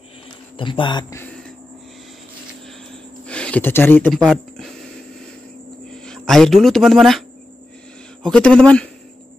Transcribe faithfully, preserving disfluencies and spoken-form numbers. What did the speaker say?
Tempat. Kita cari tempat air dulu teman-teman ya. Oke teman-teman.